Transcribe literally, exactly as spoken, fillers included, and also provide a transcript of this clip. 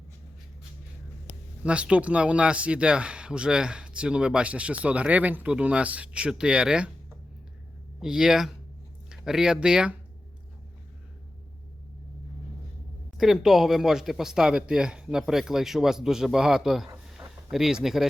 Наступна у нас йде вже ціну, ви бачите, шістсот гривень. Тут у нас чотири є ряди. Крім того, ви можете поставити, наприклад, якщо у вас дуже багато різних речей.